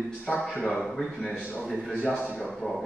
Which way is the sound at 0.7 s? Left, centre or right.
Centre.